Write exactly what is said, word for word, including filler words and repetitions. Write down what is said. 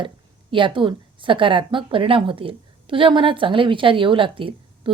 यातून सकारात्मक परिणाम होतील. तुझ्या मनात चांगले विचार येऊ लागतील. तू.